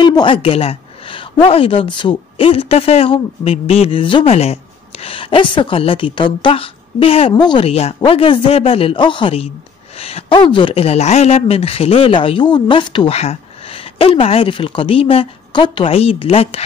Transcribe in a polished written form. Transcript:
المؤجلة، وأيضا سوء التفاهم من بين الزملاء. الثقة التي تنطق بها مغرية وجذابة للآخرين. انظر إلى العالم من خلال عيون مفتوحة. المعارف القديمة قد تعيد لك.